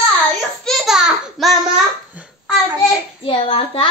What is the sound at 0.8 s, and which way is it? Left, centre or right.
Speech, centre.